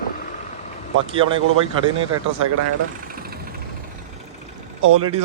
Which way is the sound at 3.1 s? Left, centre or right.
Right.